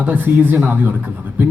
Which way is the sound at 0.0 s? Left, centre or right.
Right.